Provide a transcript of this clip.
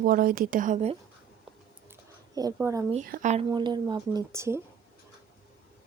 বড়ই দিতে হবে। এরপর আমি আরমোলের মাপ নিচ্ছি।